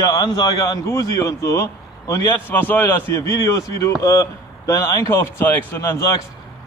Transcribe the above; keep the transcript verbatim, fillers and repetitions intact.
Ansage an Gusi und so. Und jetzt, was soll das hier? Videos, wie du äh, deinen Einkauf zeigst und dann sagst,